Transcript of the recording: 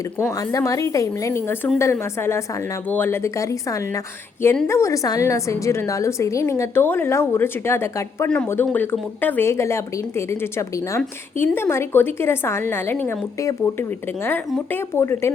இருக்கும். அந்த மாதிரி டைமில் நீங்கள் சுண்டல் மசாலா சால்னாவோ அல்லது கறி சால்னா எந்த ஒரு சால்னா செஞ்சுருந்தாலும் சரி, நீங்கள் தோலெல்லாம் உரிச்சிட்டு அதை கட் பண்ணும்போது உங்களுக்கு முட்டை வேகலை அப்படின்னு தெரிஞ்சிச்சு அப்படின்னா இந்த மாதிரி கொதிக்கிற சால்னால நீங்கள் முட்டையை போட்டு விட்டுருங்க. முட்டையை போட்டுட்டு